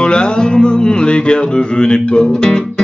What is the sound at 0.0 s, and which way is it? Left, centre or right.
Music, left.